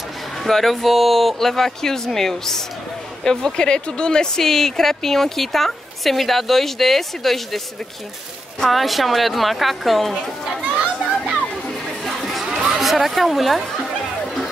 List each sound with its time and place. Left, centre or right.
0.4 s speech: centre
3.5 s speech: left; by 7.6 s centre
8.6 s speech: centre
12.0 s a sound: centre
14.2 s music: centre